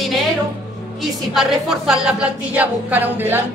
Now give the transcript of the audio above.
Dinero. Y si para reforzar la plantilla buscan a un delantero.